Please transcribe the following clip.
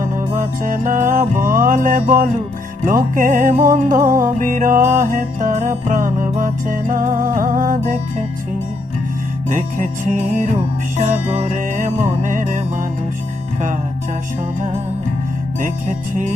বাঁচে না। বলে বলুক লোকে মন্দ, বিরহে তার প্রাণ বাঁচে না। দেখেছি দেখেছি রূপসাগরে মনের মানুষ কাঁচা সোনা, দেখেছি।